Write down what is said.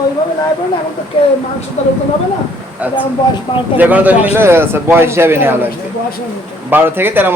ওইভাবে লাইভ না, এখন তো মাংস তাহলে ওজন হবে না। এখন বয়স 12। যে কোনো দশে নিলে, আচ্ছা, বয়স হিসাবে নেওয়া লাগবে। বয়স 12 থেকে 13।